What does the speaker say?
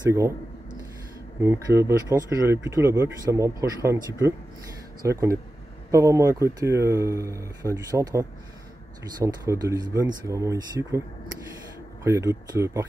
Grand. Donc je pense que je vais aller plutôt là-bas, puis ça me rapprochera un petit peu. C'est vrai qu'on n'est pas vraiment à côté du centre, hein. C'est le centre de Lisbonne, c'est vraiment ici, quoi. Après il y a d'autres parcs.